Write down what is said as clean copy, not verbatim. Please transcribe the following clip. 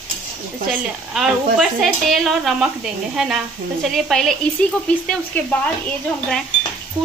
तो चलिए, और ऊपर से तेल और नमक देंगे, है ना। तो चलिए पहले इसी को पीसते हैं, उसके बाद ये जो हम ग्राइंड।